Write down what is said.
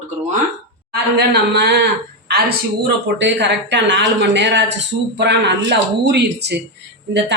போட்டுக்கிருவோம். பாருங்க, நம்ம அரிசி ஊற போட்டு கரெக்டாக 4 மணி நேரம் ஆச்சு. சூப்பராக நல்லா ஊறிடுச்சு. இந்த.